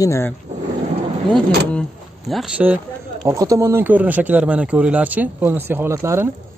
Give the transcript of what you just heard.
Yaxshi. Orqa tomondan ko'rinish, akalar, mana ko'ringlarchi, полностью holatlarini.